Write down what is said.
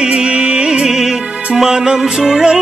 மனம் சுழல்.